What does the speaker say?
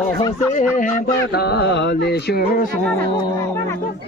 སེམས་པ་དག་ལས་ཤོར་སོང་།